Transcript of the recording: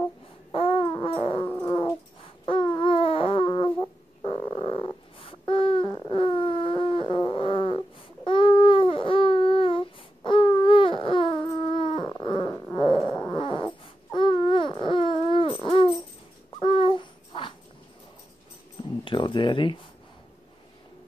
Tell Daddy.